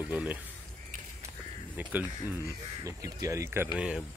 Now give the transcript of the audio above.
लोगों ने निकलने की तैयारी कर रहे हैं।